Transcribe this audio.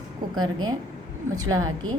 ಕುಕ್ಕರ್ಗೆ ಮುಚ್ಚಳ ಹಾಕಿ.